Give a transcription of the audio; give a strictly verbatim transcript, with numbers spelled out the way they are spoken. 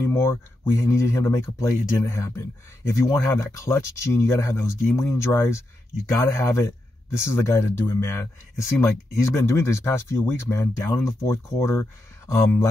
Anymore. We needed him to make a play. It didn't happen. If you want to have that clutch gene, you got to have those game-winning drives. You got to have it. This is the guy to do it, man. It seemed like he's been doing this past few weeks, man, down in the fourth quarter. Um,